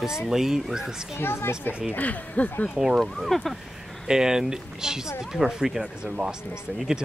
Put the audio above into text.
This kid is misbehaving horribly. And the people are freaking out because they're lost in this thing. You can tell.